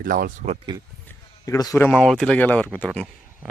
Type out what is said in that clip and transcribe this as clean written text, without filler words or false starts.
लावायला सुरुवात केली. इकडं सूर्य मावळतीला गेला बरं मित्रांनो.